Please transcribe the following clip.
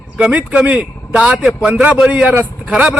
कमीत कमी 10 ते 15 बळी या खराब.